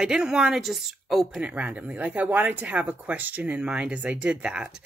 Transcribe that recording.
I didn't want to just open it randomly. Like, I wanted to have a question in mind as I did that.